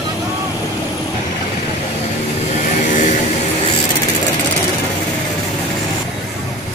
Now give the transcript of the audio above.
(no speech)